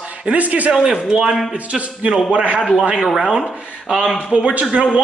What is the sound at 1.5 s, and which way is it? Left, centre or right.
A man's voice, right.